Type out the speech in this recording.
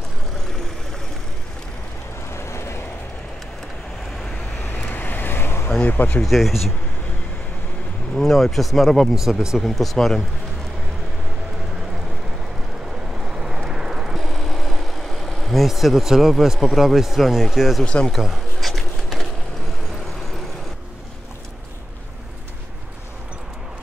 A nie patrzę, gdzie jedzie. No i przesmarowałbym sobie suchym to smarem. Miejsce docelowe jest po prawej stronie, gdzie jest ósemka.